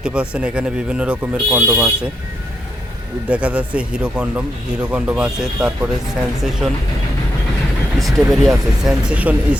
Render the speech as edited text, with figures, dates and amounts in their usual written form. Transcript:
দেখতে পাচ্ছেন এখানে বিভিন্ন রকমের কন্ডম আছে। দেখা যাচ্ছে হিরো কন্ডম আছে, তারপরে সেন্সেশন স্ট্রবেরি আছে, সেন্সেশন।